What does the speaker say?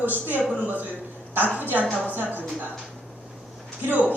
시도해 보는 것을 나쁘지 않다고 생각합니다. 비록